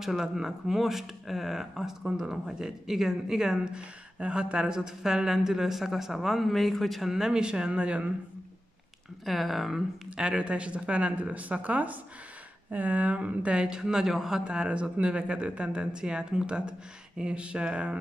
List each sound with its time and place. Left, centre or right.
0.2 s speech: centre
3.7 s speech: right; by 7.1 s centre
7.1 s speech: centre
9.2 s speech: centre
10.1 s speech: centre